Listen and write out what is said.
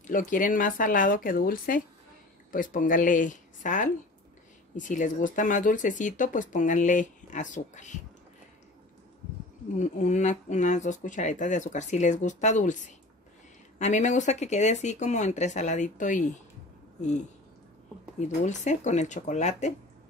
Lo quieren más salado que dulce, pues pónganle sal. Y si les gusta más dulcecito, pues pónganle azúcar. Unas 2 cucharadas de azúcar, si les gusta dulce. A mí me gusta que quede así como entre saladito y dulce con el chocolate.